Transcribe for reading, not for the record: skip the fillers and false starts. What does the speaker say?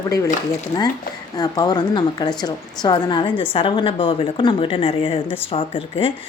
விளக்கு ஏற்றின பவர் வந்து நமக்கு கிடச்சிரும். ஸோ அதனால் இந்த சரவண பவ விளக்கும் நம்மக்கிட்ட நிறைய வந்து ஸ்டாக் இருக்குது.